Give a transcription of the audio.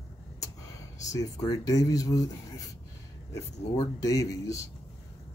See if Greg Davies was, if Lord Davies.